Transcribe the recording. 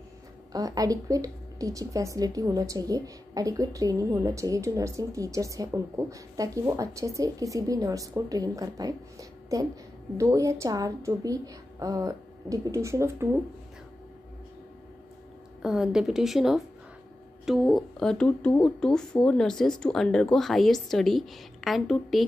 Adequate teaching facility होना चाहिए, adequate training होना चाहिए जो नर्सिंग टीचर्स हैं उनको, ताकि वो अच्छे से किसी भी नर्स को ट्रेन कर पाए। Then दो या चार जो भी deputation of 2 to 4 nurses to undergo higher study and to take।